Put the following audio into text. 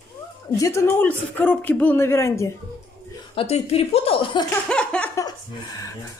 Где-то на улице в коробке был на веранде. А ты перепутал?